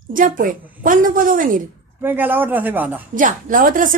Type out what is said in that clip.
Ya pues, ¿cuándo puedo venir? Venga la otra semana. Ya, la otra semana.